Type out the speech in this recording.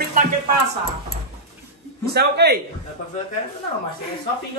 Naquele passar. Isso é o quê? Não é pra fazer não, mas é só pinga.